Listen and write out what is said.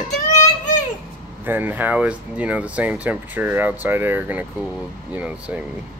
Then how is, you know, the same temperature outside air going to cool, you know, the same?